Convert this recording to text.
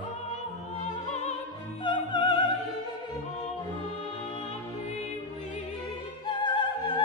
(no speech)